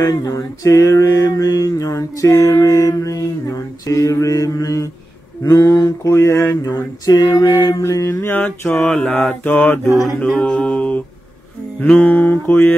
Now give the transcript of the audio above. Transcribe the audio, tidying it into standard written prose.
Nyɔntsere mli, nyɔntsere mli, nyɔntsere mli. Nuu ko yɛ nyɔntsere mli ni atsɛɔ lɛ Atɔdono. Nuu ko yɛ.